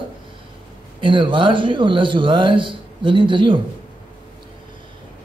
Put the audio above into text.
En el barrio, en las ciudades del interior.